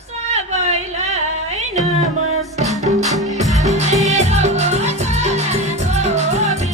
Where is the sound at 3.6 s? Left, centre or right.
Right.